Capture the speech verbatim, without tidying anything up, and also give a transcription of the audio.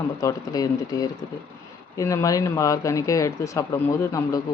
நம்ம தோட்டத்தில் இருந்துகிட்டே இருக்குது. இந்த மாதிரி நம்ம ஆர்கானிக்காக எடுத்து சாப்பிடும் போது நம்மளுக்கு.